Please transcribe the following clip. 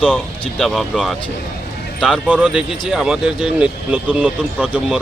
চিন্তাভাবনা আছে। তারপরও দেখেছি আমাদের যে নতুন নতুন প্রজন্ম।